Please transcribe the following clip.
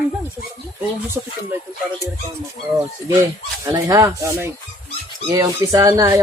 Oo, musapit ang light para diri ka. Oh, sige. Anay ha. Anay. Sige, umpisa na.